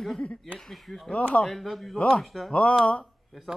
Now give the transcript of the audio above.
40, 70, 140, Aha. 54, 130 işte. Ha. Hesap.